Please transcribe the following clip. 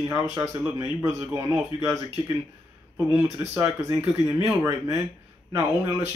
Yahawashi said, look, man, you brothers are going off. You guys are kicking, put woman to the side because they ain't cooking your meal right, man. Now, only unless